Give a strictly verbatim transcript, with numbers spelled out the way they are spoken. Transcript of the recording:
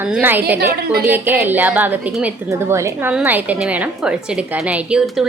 നന്നായി തന്നെ പൊടിയൊക്കെ എല്ലാ ഭാഗത്തേക്കും എത്തുന്നത് പോലെ നന്നായി തന്നെ വേണം കുഴച്ചെടുക്കാനായിട്ട്. ഒരു തുള്ളി.